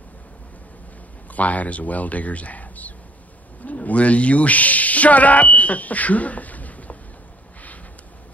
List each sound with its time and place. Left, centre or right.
1.3 s speech: left